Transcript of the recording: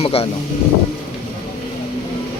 Magkano?